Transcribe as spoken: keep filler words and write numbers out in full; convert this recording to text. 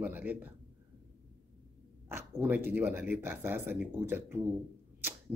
Banaleta, hakuna kenye banaleta. Sasa ni kuja tu.